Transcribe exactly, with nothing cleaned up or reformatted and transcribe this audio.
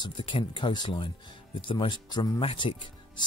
Of the Kent coastline with the most dramatic.